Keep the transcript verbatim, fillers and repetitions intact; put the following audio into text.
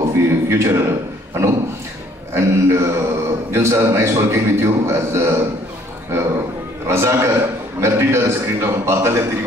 Future Anu. And Arjun sir, nice working with you as Razakar. மிரட்டிட்டார் ஸ்க்ரீனில், பார்த்தாலே தெரியும்.